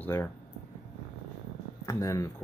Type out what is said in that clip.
There. And then, of